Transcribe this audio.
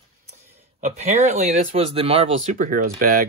Apparently, this was the Marvel Superheroes bag.